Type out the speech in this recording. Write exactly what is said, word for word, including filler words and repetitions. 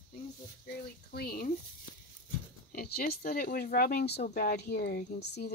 Things look fairly clean. It's just that it was rubbing so bad here. You can see